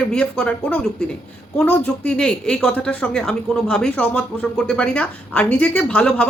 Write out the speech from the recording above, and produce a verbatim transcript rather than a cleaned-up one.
Behave করার কোনো যুক্তি নেই, কোনো যুক্তি নেই। এই কথাটার সঙ্গে আমি কোনোভাবেই সহমত পোষণ করতে পারি না। আর নিজেকে ভালো ভাবা।